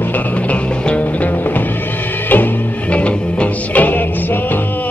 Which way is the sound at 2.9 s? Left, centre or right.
Left.